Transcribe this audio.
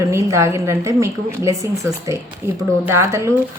నీళ్ళు తాగిండ్రంటే మీకు బ్లెస్సింగ్స్ వస్తాయి. ఇప్పుడు దాతలు.